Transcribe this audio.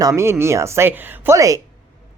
নামিয়ে নিয়ে আসে। ফলে